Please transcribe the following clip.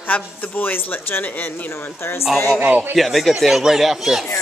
Have the boys let Jenna in, you know, on Thursday. Oh. Yeah, they get there right after.